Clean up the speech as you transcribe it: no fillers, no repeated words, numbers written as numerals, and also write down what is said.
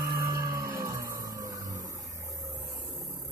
(no speech)